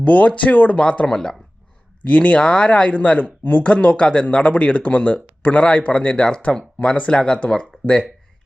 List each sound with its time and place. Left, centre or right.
0.0 s speech: left; by 1.4 s centre
2.0 s speech: left
6.8 s speech: left
7.1 s speech: centre
7.3 s speech: left